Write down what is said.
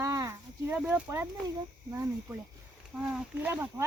હા, ચીડા બેડા પડ્યા જ નહીં કે? ના, નહીં પડ્યા. હા, ચીડા ભાગવા.